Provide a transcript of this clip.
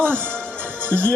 Є.